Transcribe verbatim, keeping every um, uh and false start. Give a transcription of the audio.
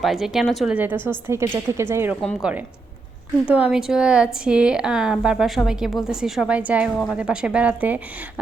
পায় যে কেন চলে যাইতেছস, থেকে যা থেকে যায়, এরকম করে। তো আমি চলে যাচ্ছি, বারবার সবাইকে বলতেছি সবাই যায় ও আমাদের পাশে বেড়াতে।